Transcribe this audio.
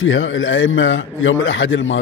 فيها الأئمة يوم الأحد الماضي.